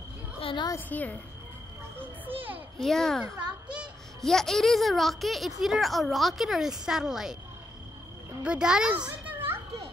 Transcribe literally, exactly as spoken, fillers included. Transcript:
Yeah, now it's here. I can see it. Yeah. It's a rocket? Yeah, it is a rocket. It's either a rocket or a satellite. But that is. Oh, it's a rocket.